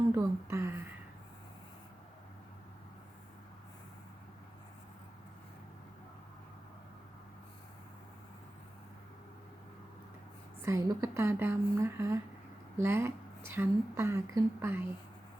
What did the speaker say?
ดวงตา ใส่ลูกตาดำนะคะ และชั้นตาขึ้นไป